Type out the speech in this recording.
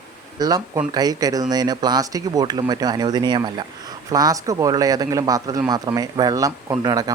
വെള്ളം കൈ കരുതുന്നതിന് പ്ലാസ്റ്റിക് ബോട്ടിലും മറ്റും അനുവദനീയമല്ല. ഫ്ലാസ്ക് പോലുള്ള ഏതെങ്കിലും പാത്രത്തിൽ മാത്രമേ വെള്ളം കൊണ്ടു നടക്കാൻ.